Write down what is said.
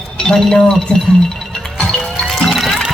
บ้านนอกเจ้าค่ะ